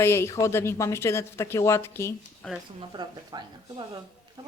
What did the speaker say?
I chodzę w nich, mam jeszcze jedne takie łatki, ale są naprawdę fajne. Chyba, że